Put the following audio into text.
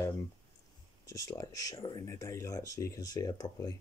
Just like show her in the daylight so you can see her properly.